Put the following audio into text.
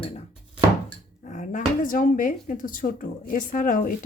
না, আর না হলে জমবে কিন্তু ছোট। এছাড়াও এটা।